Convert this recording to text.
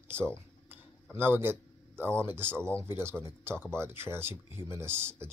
So I'm not gonna get, I want to make this a long video. I was going to talk about the transhumanist.